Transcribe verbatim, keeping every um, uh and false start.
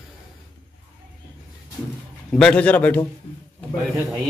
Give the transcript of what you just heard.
बैठो जरा, बैठो। बैठे।